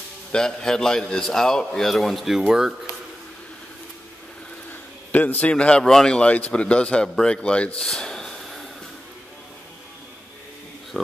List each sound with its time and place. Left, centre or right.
0.3 s a man's voice: centre
4.6 s a sound: left
5.9 s a man's voice: centre
6.1 s a man's voice: left
7.8 s snort: centre